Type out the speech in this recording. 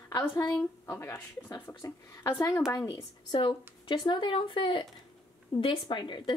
I was planning, oh my gosh, it's not focusing. I was planning on buying these. So just know they don't fit this binder.